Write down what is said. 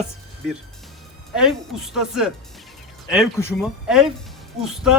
1. Ev ustası. Ev kuşu mu? Ev usta.